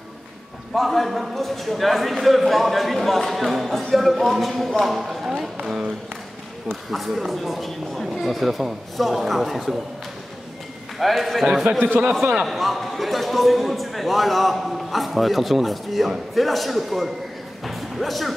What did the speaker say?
Pareil, même posture. T'es à 8-2, Fred, t'es à 8-2, c'est bien. Aspire le bras, Kimura. Ah ouais. Non, c'est la fin. Sors, Il reste 30 secondes. Allez, Fred, t'es sur la fin là. Protège ton cou. Voilà. Aspire. Ouais, 30 secondes, il reste. Aspire. Fais lâcher le col. Lâchez le